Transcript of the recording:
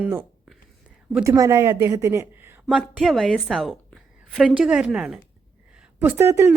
വന്നു. ബുദ്ധിമാനായ അദ്ദേഹത്തിന് മധ്യവയസ്സാവും. ഫ്രഞ്ചുകാരനാണ്. പുസ്തകത്തിൽ.